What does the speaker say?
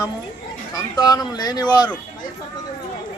సంతానం లేనివారు.